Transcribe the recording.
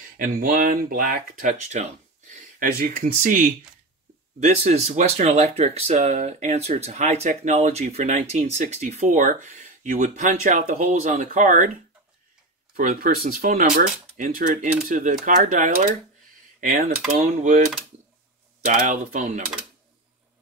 And one black Touchtone. As you can see, this is Western Electric's answer to high technology for 1964. You would punch out the holes on the card for the person's phone number, enter it into the card dialer, and the phone would dial the phone number.